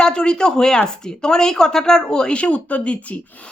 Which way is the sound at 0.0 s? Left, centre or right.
Centre.